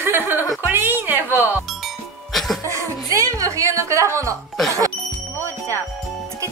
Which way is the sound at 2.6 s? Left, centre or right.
Right.